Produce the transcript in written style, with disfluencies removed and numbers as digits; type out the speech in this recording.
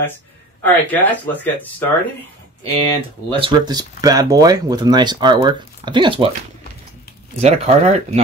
Alright guys, let's get started. And let's rip this bad boy with a nice artwork. I think that's what... Is that a card art? No.